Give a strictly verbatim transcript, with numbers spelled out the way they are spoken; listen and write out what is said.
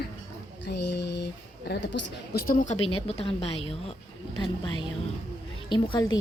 Kay para tapos gusto mo kabinet butangan bayo. Butangan mo bayo. Imo kaldi.